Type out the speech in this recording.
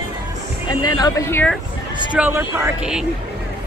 And then over here, stroller parking.